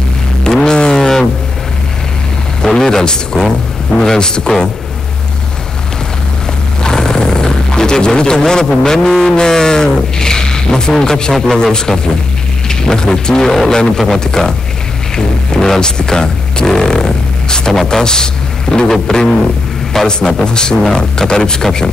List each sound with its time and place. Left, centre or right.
0.4 s vehicle: left
2.8 s a sound: left
6.8 s a sound: centre
9.4 s a man's voice: left
13.9 s speech: centre
15.1 s music: centre
17.8 s a man's voice: left